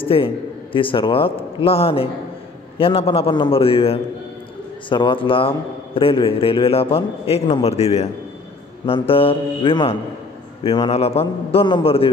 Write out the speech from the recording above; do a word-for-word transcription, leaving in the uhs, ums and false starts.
दिसते ती सर्वात लहान आहे. यांना पण आपण नंबर देऊया. सर्वात लांब रेल्वे, रेल्वेला आपण एक नंबर देऊया. नंतर विमान, विमानाला आपण दोन नंबर देऊया.